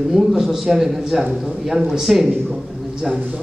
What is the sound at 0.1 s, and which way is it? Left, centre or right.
A man's voice, centre.